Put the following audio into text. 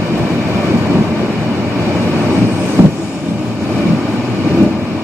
(no speech)